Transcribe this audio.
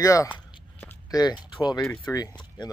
You go. Day 1283 in the